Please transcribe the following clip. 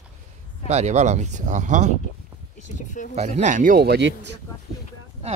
Várja valamit. Aha. Várja, nem, jó vagy itt.